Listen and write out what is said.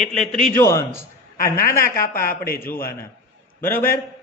એટલે ત્રીજો અંશ. આ નાના કાપા આપણે જોવાના, બરોબર?